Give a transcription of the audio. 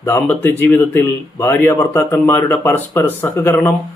ദാമ്പത്യ ജീവിതത്തിൽ ഭാര്യ ഭർത്താക്കന്മാരുടെ പരസ്പര സഹകരണം.